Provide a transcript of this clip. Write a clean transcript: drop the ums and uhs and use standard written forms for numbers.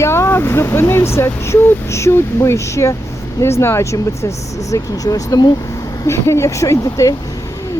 Як зупинився чуть-чуть би ще, не знаю, чим би це закінчилось. Тому, якщо йдете.